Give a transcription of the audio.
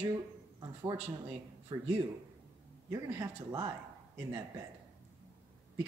Andrew, unfortunately for you, you're going to have to lie in that bed.